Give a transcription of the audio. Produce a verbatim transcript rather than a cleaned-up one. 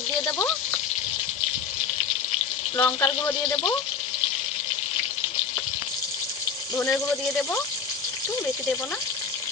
দিয়ে দেবো, লঙ্কার গুঁড়ো দিয়ে দেবো, ধনের গুঁড়ো দিয়ে দেবো, একটু বেশি দেবো না।